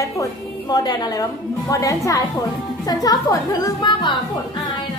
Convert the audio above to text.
ผล more than อะไรวะ more than shy ผล ฉันชอบผลทะลึ่งมากกว่าผลอายนะ